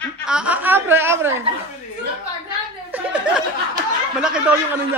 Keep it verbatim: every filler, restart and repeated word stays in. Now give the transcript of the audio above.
Ah, ah, abre, abre. Malaki daw yung ano niya.